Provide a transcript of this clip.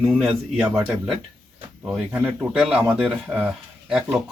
Known as ইয়াবা tablet. তো এখানে টোটাল আমাদের 1 লক্ষ।